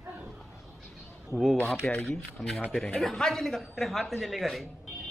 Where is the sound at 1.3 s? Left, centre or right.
Centre.